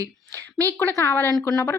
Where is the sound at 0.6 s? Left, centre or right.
Left.